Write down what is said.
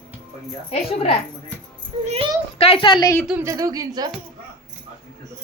हे शुभ्रा, काय चाललंय ही तुमच्या दोघींच?